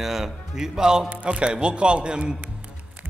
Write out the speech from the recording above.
Well, okay, we'll call him.